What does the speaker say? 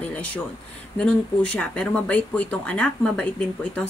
Relasyon. Ganun po siya. Pero mabait po itong anak, mabait din po ito.